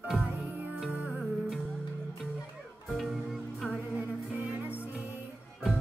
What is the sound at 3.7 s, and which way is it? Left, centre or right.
Music, centre.